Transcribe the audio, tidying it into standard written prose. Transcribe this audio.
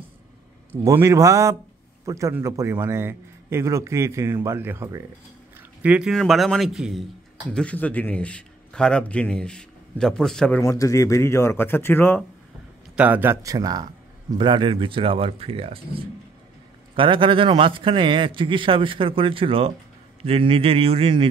বমির ভাব প্রচণ্ড পরিমাণে, এগুলো ক্রিয়েটিনিন বাড়লে হবে। ক্রিয়েটিনিন বাড়া মানে কি? দূষিত জিনিস, খারাপ জিনিস যা প্রস্রাবের মধ্যে দিয়ে বেরিয়ে যাওয়ার কথা ছিল তা যাচ্ছে না, ব্লাডের ভিতরে আবার ফিরে আসছে। কারা কারা যেন মাঝখানে চিকিৎসা আবিষ্কার করেছিল যে নিজের ইউরিন।